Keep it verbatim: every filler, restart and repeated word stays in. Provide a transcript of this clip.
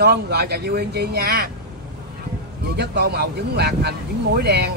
Xuân rồi chào chị Uyên Chi nha. Về chất tô màu trứng lạc thành trứng muối đen.